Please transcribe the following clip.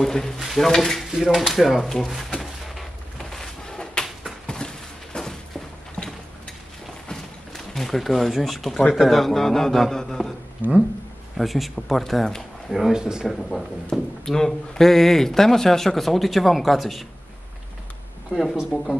Uite, era un stea acolo. Nu cred că ajungi și pe partea aia acolo, nu? Da. Hmm? Ajungi și pe partea aia. Erau niște scări pe partea aia. Nu. Ei, ei, stai mă așa, că s-aude ceva, mâncați-și. Cum i-a fost bocan?